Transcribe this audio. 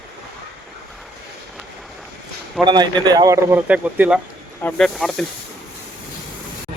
ನೋಡೋಣ, ಇಲ್ಲಿಂದ ಯಾವ ಆರ್ಡ್ರ್ ಬರುತ್ತೆ ಗೊತ್ತಿಲ್ಲ, ಅಪ್ಡೇಟ್ ಮಾಡ್ತೀನಿ.